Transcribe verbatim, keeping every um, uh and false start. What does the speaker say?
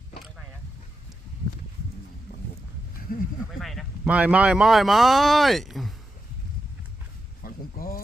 ไม่ใหม่นะ ไม่ใหม่นะ ไม่ไม่ไม่ไม่ ฟังผมก่อน